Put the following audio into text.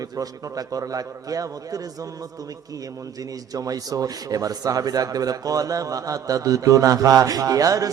প্রশ্নটা করলা, কিয়ামতের জন্য তুমি কি এমন জিনিস জমাইছো? এবার সাহাবী ডাক দেবে, ক্বালা মা তাদুনাহা ইয়া।